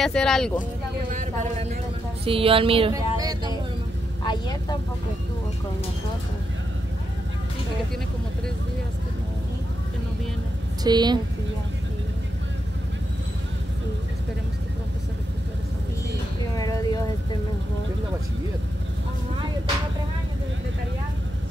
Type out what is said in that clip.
Hacer algo. Sí, yo admiro. Ayer tampoco estuvo con nosotros. Sí, que tiene como 3 días que no viene. Sí. Sí. Esperemos que pronto se recupere esa Sí, primero Dios esté mejor. Es la bachiller. Ajá, yo tengo 3 años de secretariado.